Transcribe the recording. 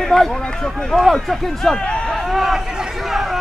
Mate. All right, tuck in, son.